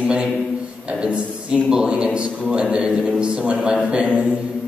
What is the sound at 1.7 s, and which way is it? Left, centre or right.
A man's voice, centre.